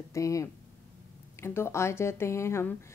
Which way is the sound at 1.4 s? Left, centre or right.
Left.